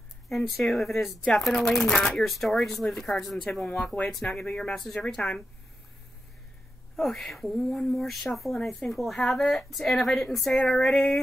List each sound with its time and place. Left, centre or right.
0.3 s speech: centre
7.0 s speech: centre